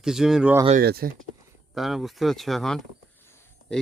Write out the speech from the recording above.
কিছু জমি রোয়া হয়ে গেছে, তার মানে বুঝতে পারছো এখন। এই।